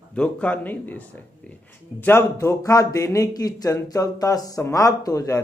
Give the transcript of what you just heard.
धोखा नहीं दे सकते। जब धोखा देने की चंचलता समाप्त हो जाती।